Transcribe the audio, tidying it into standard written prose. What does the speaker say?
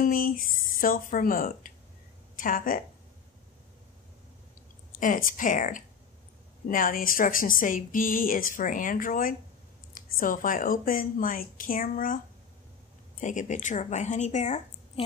Self Remote. Tap it, and it's paired. Now the instructions say B is for Android. So if I open my camera, take a picture of my honey bear.